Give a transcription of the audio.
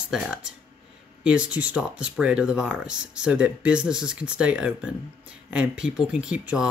That is to stop the spread of the virus so that businesses can stay open and people can keep jobs.